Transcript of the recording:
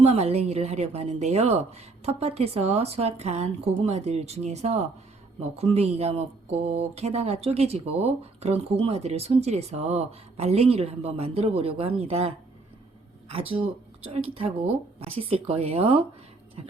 고구마 말랭이를 하려고 하는데요. 텃밭에서 수확한 고구마들 중에서 굼벵이가 먹고 캐다가 쪼개지고 그런 고구마들을 손질해서 말랭이를 한번 만들어 보려고 합니다. 아주 쫄깃하고 맛있을 거예요. 자,